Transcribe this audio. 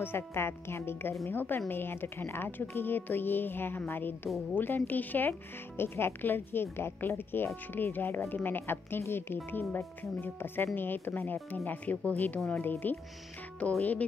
हो सकता है आपके यहाँ भी गर्मी हो, पर मेरे यहाँ तो ठंड आ चुकी है। तो ये है हमारी दो woollen T shirt, एक रेड कलर की, एक ब्लैक कलर की। एक्चुअली रेड वाली मैंने अपने लिए ली थी, बट फिर मुझे पसंद नहीं आई तो मैंने अपने नेफ्यू को ही दोनों दे दी। तो ये भी।